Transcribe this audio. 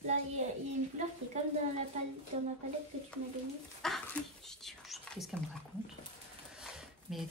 Là, il y a une couleur qui est comme dans ma palette que tu m'as donnée. Ah oui, je dis, qu'est-ce qu'elle me raconte? Mais.